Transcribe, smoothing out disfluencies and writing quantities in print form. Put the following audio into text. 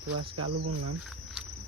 তো আজকে আলু বুনলাম।